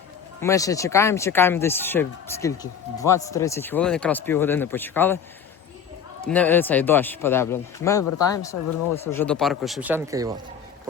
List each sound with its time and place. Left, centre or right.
0.3 s speech: centre
6.3 s a man's voice: centre